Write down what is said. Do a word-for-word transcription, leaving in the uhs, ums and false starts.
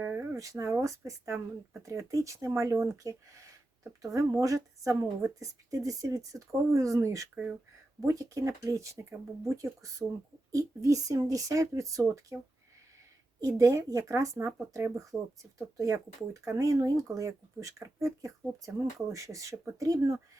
Ручна розпис, там патріотичні малюнки. Тобто ви можете замовити з п'ятдесятивідсотковою знижкою будь-який наплічник або будь-яку сумку. І вісімдесят відсотків іде якраз на потреби хлопців. Тобто я купую тканину, інколи я купую шкарпетки хлопцям, інколи щось ще потрібно.